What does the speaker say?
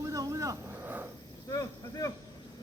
5m. 가세요.